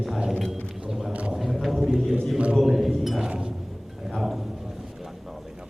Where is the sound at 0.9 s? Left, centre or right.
Centre.